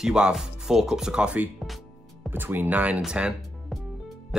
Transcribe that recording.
You have 4 cups of coffee between 9 and 10.